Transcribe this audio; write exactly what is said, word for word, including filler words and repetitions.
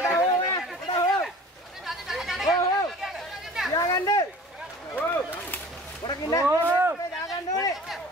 ඔව් ඔව්. තියාගන්න. ඔව්. ගොඩක් ඉන්න. දාගන්න ඕනේ.